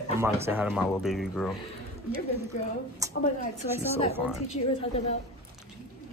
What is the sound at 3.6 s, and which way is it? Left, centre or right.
Speech, centre.